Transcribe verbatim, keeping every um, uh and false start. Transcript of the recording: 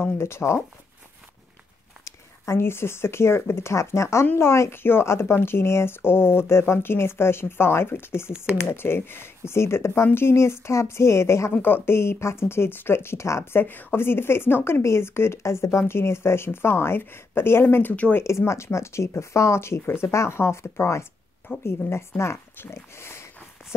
The top, and you just secure it with the tabs. Now, unlike your other BumGenius or the BumGenius version five, which this is similar to, you see that the BumGenius tabs here, they haven't got the patented stretchy tab. So obviously the fit's not gonna be as good as the BumGenius version five, but the Elemental Joy is much, much cheaper, far cheaper. It's about half the price, probably even less than that actually.